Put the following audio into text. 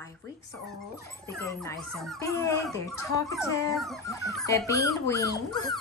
5 weeks old. They're getting nice and big. They're talkative. They're being weaned.